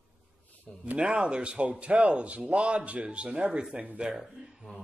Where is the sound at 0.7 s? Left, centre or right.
Centre.